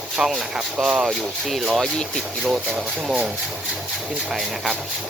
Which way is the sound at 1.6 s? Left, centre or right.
Centre.